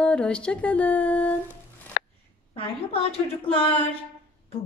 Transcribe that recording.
Hoşçakalın. Merhaba çocuklar.